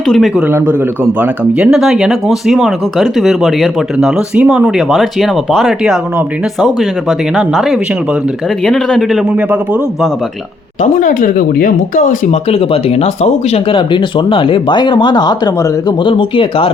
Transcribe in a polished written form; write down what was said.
உரிமை குரல் நண்பர்களுக்கும் வணக்கம். என்னதான் எனக்கும் சீமானுக்கும் கருத்து வேறுபாடு ஏற்பட்டிருந்தாலும் சீமானுடைய வளர்ச்சியை நம்ம பாராட்டியே ஆகணும் அப்படின்னு சவுக்கு சங்கர் பார்த்தீங்கன்னா நிறைய விஷயங்கள் பகிர்ந்திருக்காரு. இது என்னன்றதான் வீடியோல முழுமையாக பார்க்க போறோம், வாங்க பார்க்கலாம். தமிழ்நாட்டில் இருக்கக்கூடிய முக்காவாசி மக்களுக்கு பார்த்தீங்கன்னா சவுக்கு சங்கர் அப்படின்னு சொன்னாலே பயங்கரமான ஆத்திரம் வர்றதுக்கு முதல் முக்கிய காரணம்.